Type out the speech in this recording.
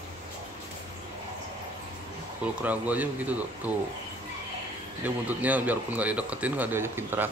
Kalau kera gua aja begitu tuh. Tuh. Dia buntutnya biarpun nggak dideketin, nggak diajak interaksi.